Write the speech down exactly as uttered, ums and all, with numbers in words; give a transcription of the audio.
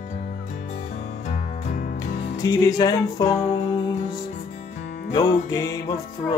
T Vs and phones, no Game of Thrones.